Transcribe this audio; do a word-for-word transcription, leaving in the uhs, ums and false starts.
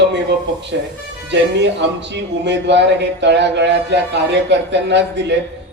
एकमेव पक्ष आहे ज्यांनी आमची उमेदवार हे तळागाळातल्या कार्यकर्त्यांनाच दिलेत.